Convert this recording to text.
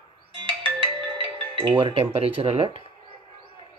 Over temperature alert.